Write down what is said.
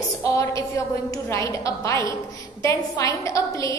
Or if you are going to ride a bike, then find a place.